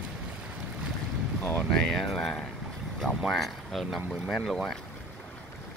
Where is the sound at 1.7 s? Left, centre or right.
Centre.